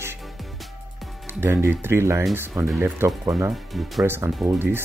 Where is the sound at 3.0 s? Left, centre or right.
Right.